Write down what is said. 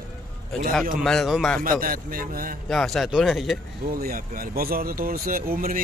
Qimmat, maqtab. Qimmat aytmayman. Yaxshi, aytavering aka. Bo'ldi gap. Hali bozorda to'g'risi 11 ming.